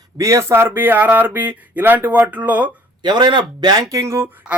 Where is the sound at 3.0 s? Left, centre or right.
Right.